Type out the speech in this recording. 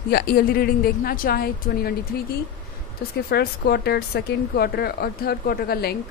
या yearly reading देखना चाहे 2023 की, तो उसके first quarter, second quarter और थर्ड क्वार्टर का लिंक।